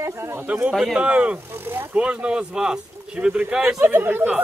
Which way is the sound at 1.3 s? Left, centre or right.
Right.